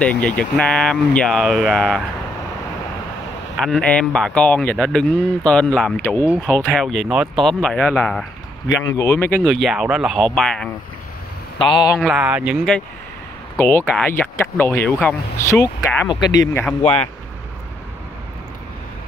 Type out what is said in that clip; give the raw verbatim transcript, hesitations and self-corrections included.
Tiền về Việt Nam nhờ à, anh em bà con và đó đứng tên làm chủ hotel vậy. Nói tóm lại đó là gần gũi mấy cái người giàu đó là họ bàn toàn là những cái của cải vật chất đồ hiệu không, suốt cả một cái đêm ngày hôm qua.